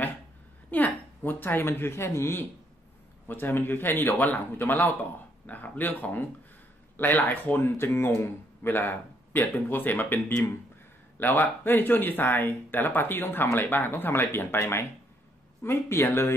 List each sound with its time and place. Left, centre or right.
0.7 s speech: left
7.5 s speech: left
8.6 s speech: left